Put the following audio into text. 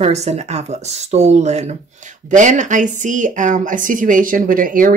Person have stolen. Then I see a situation with an Aries.